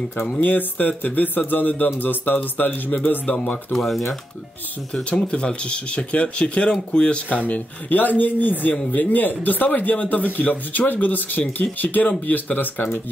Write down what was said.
Niestety, wysadzony dom został, zostaliśmy bez domu aktualnie. Czemu ty walczysz siekierą kujesz kamień? Ja nic nie mówię. Nie, dostałeś diamentowy kilo, wrzuciłaś go do skrzynki, siekierą bijesz teraz kamień.